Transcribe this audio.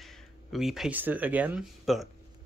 repaste it again, but